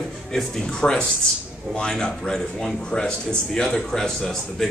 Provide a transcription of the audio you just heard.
If the crests line up, right? If one crest hits the other crest, that's the big